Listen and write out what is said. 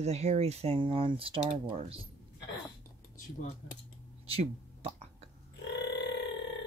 The hairy thing on Star Wars. Chewbacca. Chewbacca.